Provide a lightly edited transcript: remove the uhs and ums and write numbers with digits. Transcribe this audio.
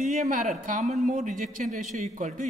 CMRR, common mode rejection ratio, equal to